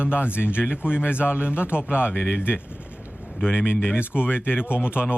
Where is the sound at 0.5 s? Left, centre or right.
Right.